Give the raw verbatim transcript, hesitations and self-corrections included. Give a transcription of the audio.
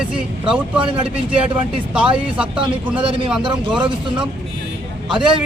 ప్రభుత్వాన్ని నడిపించేటువంటి స్థాయి, సత్తా మీకున్నదని మేము అందరం గౌరవిస్తున్నాం. అదే.